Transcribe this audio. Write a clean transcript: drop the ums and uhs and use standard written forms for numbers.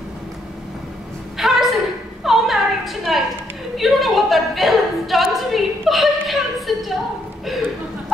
Harrison, I'll marry you tonight. You don't know what that villain's done to me. I can't sit down.